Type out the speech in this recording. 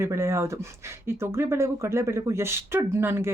ಬೇಳೆ ಯಾವುದು? ಈ ತೊಗರಿಬೇಳೆಗೂ ಕಡಲೆಬೇಳೆಗೂ ಎಷ್ಟು ನನಗೆ.